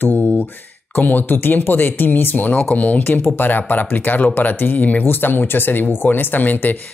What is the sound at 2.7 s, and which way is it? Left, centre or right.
Speech, left.